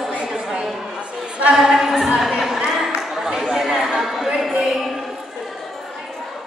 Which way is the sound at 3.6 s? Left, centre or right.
Centre.